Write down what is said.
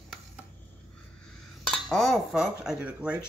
Oh, folks, I did a great